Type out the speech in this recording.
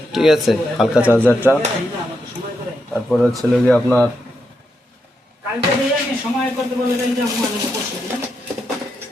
ঠিক আছে, হালকা চার্জারটা। তারপরে হচ্ছে গিয়ে আপনার কালকে সময় করতে বলে। পরশু দিন।